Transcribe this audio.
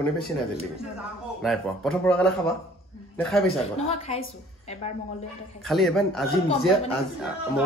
বনাই পাইছে নাই আজিলৈকে? নাই পোৱা। প্ৰথমবাৰৰ কাৰণে খাবা নে খাই পাইছা আগত? নহয়, খাইছো এবাৰ মঙলদৈতে খাইছো। খালি এবাৰ আজি নিজে।